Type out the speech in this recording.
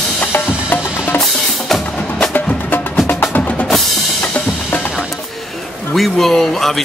We will obviously.